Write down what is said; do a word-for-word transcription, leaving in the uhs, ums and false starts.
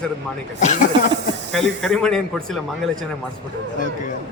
ಮಾಣಿಕ ಕಲಿ ಕರಿಮಣಿ ಏನು ಕೊಡ್ಸಿಲ್ಲ, ಮಾಂಗಲ್ಯ ಚೆನ್ನಾಗಿ ಮಾಡಿಸ್ಬಿಟ್ರು. ಓಕೆ.